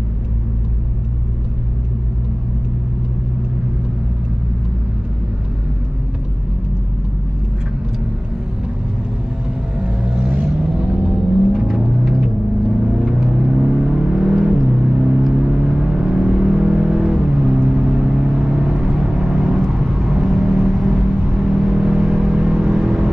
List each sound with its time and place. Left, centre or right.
9.8 s vehicle: right
11.6 s music: centre
12.8 s vehicle: centre